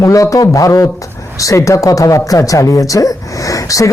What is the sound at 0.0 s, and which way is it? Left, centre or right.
Speech, left.